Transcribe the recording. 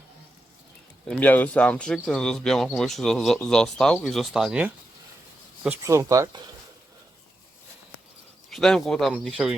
Ten biały samczyk, ten z białą jeszcze został i zostanie. To sprzedam tak. Sprzedałem go, bo tam nie chciał.